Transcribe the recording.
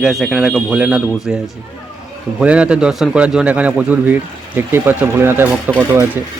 সেখানে দেখো ভোলেনাথ বসে আছে। তো ভোলেনাথের দর্শন করার জন্য এখানে প্রচুর ভিড়, দেখতেই পাচ্ছ ভোলেনাথের ভক্ত কত আছে।